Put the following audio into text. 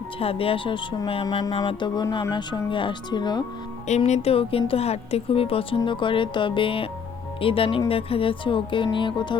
ছাদে আসার সময় আমার মামাতো বোনও আমার সঙ্গে আসছিল। এমনিতে ও কিন্তু হাঁটতে খুবই পছন্দ করে, তবে ইদানিং দেখা যাচ্ছে ওকে নিয়ে কোথাও।